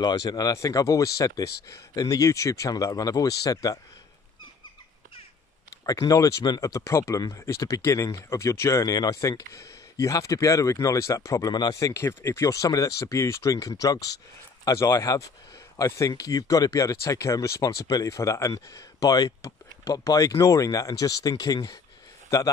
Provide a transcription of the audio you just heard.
And I think I've always said this in the YouTube channel that I run, I've always said that acknowledgement of the problem is the beginning of your journey. And I think you have to be able to acknowledge that problem. And I think if you're somebody that's abused drink and drugs, as I have, I think you've got to be able to take responsibility for that. And by ignoring that and just thinking that